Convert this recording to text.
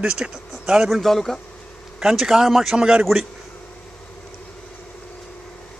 District Tadepalli తాలూకా కంచి కామాక్షమ్మ గారి గుడి.